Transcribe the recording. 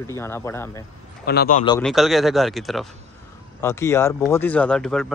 City आना पड़ा हमें, वरना तो हम लोग निकल गए थे घर की तरफ। बाकी यार बहुत ही ज़्यादा डेवलपमेंट।